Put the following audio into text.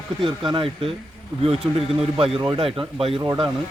തീർക്കാനായിട്ട് ഉപയോഗിച്ചുകൊണ്ടിരിക്കുന്ന ഒരു ബൈ റോഡാണ്.